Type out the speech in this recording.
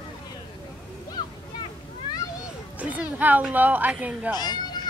This is how low I can go.